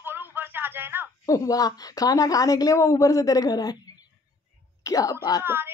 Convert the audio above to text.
बोलो ऊबर से आ जाए ना। वाह, खाना खाने के लिए वो ऊबर से तेरे घर आए, क्या बात है।